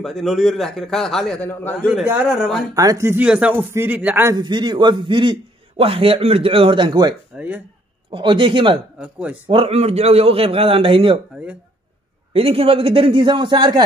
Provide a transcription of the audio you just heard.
Haddii nool yeeri lahaa ka xaali haddii aan joogna. Diyaaraan rabaan. Ana TV-gan saan u fiiri, dhinacaan fiiri, waa fiiri, wax reer Cumar Jacow horta aan ka waay. Haye. Wax oo jay ka imaada. Kuways. War Cumar Jacow yaa u qayb qaadaan dhahayniyo. Haye. Idinkan waa iga darintiisa saan arkaya.